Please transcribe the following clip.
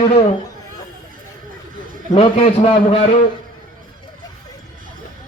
లోకేష్ బాబు గారు.